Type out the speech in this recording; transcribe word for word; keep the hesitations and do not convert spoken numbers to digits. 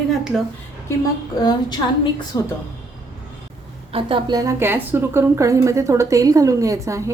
घातलं की मग छान मिक्स होतं. आता आपल्याला गॅस सुरू करून कढईमध्ये थोडं तेल घालून घ्यायचं आहे.